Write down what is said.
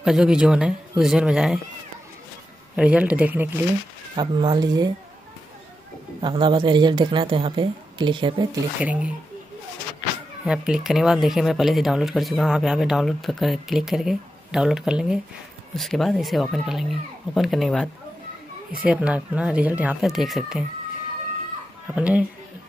का जो भी जोन है उस जोन में जाएं रिजल्ट देखने के लिए। आप मान लीजिए अहमदाबाद का रिजल्ट देखना है तो यहाँ पे क्लिक here पे क्लिक करेंगे। यहाँ क्लिक करने के बाद देखिए मैं पहले से डाउनलोड कर चुका हूँ। आप यहाँ पे डाउनलोड पर क्लिक करके डाउनलोड कर लेंगे। उसके बाद इसे ओपन कर लेंगे। ओपन करने के बाद इसे अपना अपना रिजल्ट यहाँ पे देख सकते हैं। अपने।